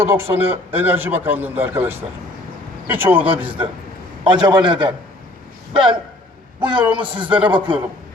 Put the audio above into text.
90'ı Enerji Bakanlığı'nda arkadaşlar. Birçoğu da bizde. Acaba neden? Ben bu yorumu sizlere bakıyorum.